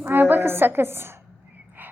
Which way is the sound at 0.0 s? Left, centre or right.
Right.